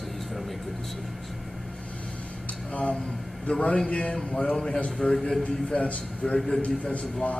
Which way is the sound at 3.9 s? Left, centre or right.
Left.